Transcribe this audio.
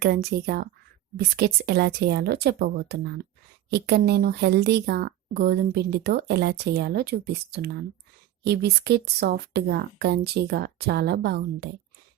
క్రంచీగా బిస్కెట్స్ ఎలా చేయాలో చెప్పబోతున్నాను. ఇక్కడ నేను హెల్తీగా గోధుమ పిండితో ఎలా చేయాలో చూపిస్తున్నాను. ఈ బిస్కెట్ సాఫ్ట్గా, క్రంచీగా చాలా బాగుంటాయి.